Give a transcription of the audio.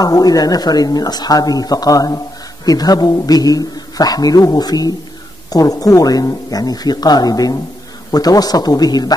إلى نفر من أصحابه فقال: اذهبوا به فاحملوه في قرقور، يعني في قارب، وتوسطوا به البحر.